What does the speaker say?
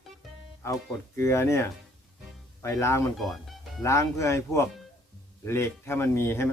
เอากรดเกลือเนี่ย ไปล้างมันก่อน ล้างเพื่อให้พวก เหล็กถ้ามันมีให้มัน